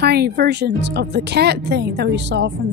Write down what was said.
Tiny versions of the cat thing that we saw from